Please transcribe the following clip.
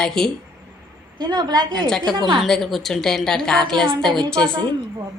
తిను బ్లాకీ. చక్కగా గుమ్మం దగ్గర కూర్చుంటే అండి, ఆడికి ఆకలేస్తే వచ్చేసి.